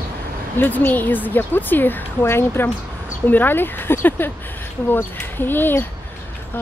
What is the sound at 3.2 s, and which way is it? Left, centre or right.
Speech, left.